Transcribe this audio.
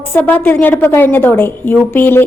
ലോക്സഭാ തിരഞ്ഞെടുപ്പ് കഴിഞ്ഞതോടെ യുപിയിലെ